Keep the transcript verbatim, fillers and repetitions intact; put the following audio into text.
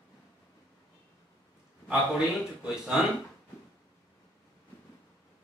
According to question.